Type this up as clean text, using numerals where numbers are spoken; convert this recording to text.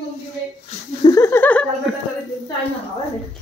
चल बेटा, चल, टाइम ना आवे।